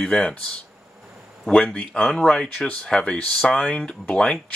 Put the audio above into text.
Events. When the unrighteous have a signed blank